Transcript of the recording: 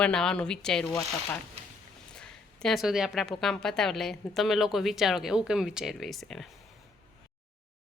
બનાવવાનું વિચાર્યું water park. ત્યાં સુધી આપણે આપણું કામ પતાવી લઈએ. તમે લોકો વિચારો કે એવું કેમ વિચાર્યું હશે.